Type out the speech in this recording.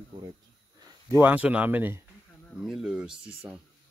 Correct. The one so na how many? 1600.